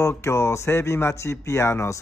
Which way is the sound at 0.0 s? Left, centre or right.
Centre.